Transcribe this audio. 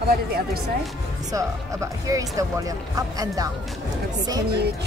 How about the other side? So about here is the volume up and down. Okay, same. Can you